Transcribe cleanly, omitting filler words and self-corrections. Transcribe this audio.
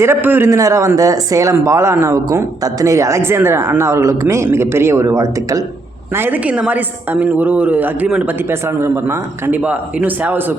சிறப்பு விருந்தினராக வந்த சேலம் பாலா அண்ணாவுக்கும் தத்தனேரி அலெக்சாண்டர் அண்ணா அவர்களுக்குமே மிகப்பெரிய ஒரு வாழ்த்துக்கள். நான் எதுக்கு இந்த மாதிரி ஒரு அக்ரிமெண்ட் பற்றி பேசலாம்னு விரும்புகிறேன்னா, கண்டிப்பாக இன்னும் சேவை.